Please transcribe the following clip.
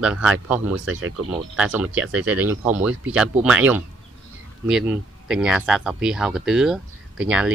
ដឹងហើយផុសមួយស្រីស្រីគ្រប់ម៉ូតតែសូមបញ្ជាក់ស្រីស្រីដែលខ្ញុំផុសមួយពីច្រើនពួកម៉ាក់ខ្ញុំមានកញ្ញាសាតសភីហៅកទឿកញ្ញា។